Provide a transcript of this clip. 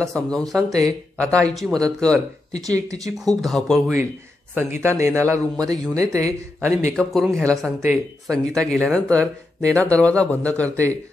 समजावून सांगते, आता आईची मदत कर, तिची एकटीची खूप धावपळ होईल. संगीता नैनाला रूममध्ये घेऊन येते आणि मेकअप करून घ्यायला सांगते. संगीता गेल्यानंतर नैना दरवाजा बंद करते.